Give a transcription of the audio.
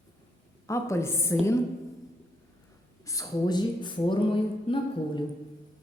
Апельсин схожі формою на кулю.